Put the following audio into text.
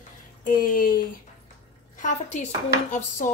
A half a teaspoon of salt.